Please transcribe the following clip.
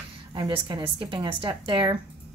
I'm just kind of skipping a step there.